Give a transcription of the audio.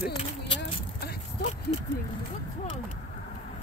Stop hitting. What's wrong?